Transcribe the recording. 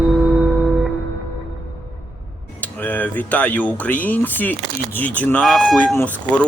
Вітаю, українці, ідіть нахуй, москвору.